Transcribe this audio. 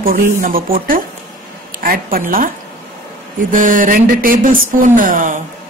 பொருள் நம்ம போட்டு ஆட் பண்ணலாம். இது 2 டேபிள் ஸ்பூன்.